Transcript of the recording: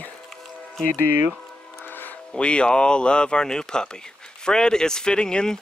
You do. We all love our new puppy. Fred is fitting in.